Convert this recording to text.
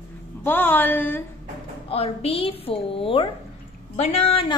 ball. और B for banana.